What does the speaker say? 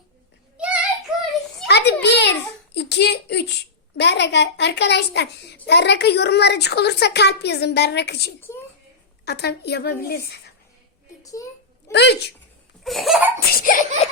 Ya korkuyorum. Hadi 1, 2, 3. Berrak arkadaşlar. Berrak'a yorumlar açık olursa kalp yazın Berrak için. Ata yapabilirsin. 2. 3.